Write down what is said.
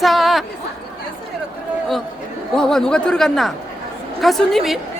자, 와, 누가 들어갔나? 가수님이?